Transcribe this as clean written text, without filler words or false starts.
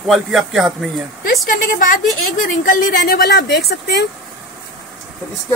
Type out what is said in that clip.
Quality आपके हाथ में ही है। ट्विस्ट करने के बाद भी एक भी रिंकल नहीं रहने वाला, आप देख सकते हैं। तो इसके।